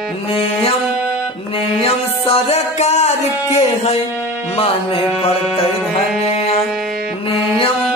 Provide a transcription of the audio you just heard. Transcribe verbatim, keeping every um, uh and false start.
नियम नियम सरकार के है माने पड़तै धनिया। नियम।